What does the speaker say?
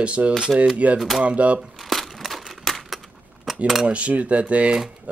So say you have it wound up, you don't want to shoot it that day.